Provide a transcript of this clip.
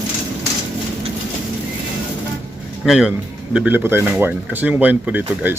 Ngayon, bibili po tayo ng wine. Kasi yung wine po dito, guys,